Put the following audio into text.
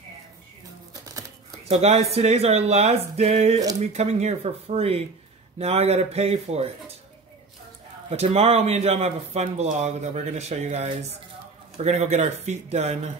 So guys, today's our last day of me coming here for free. Now I gotta pay for it. But tomorrow, me and John have a fun vlog that we're gonna show you guys. We're gonna go get our feet done.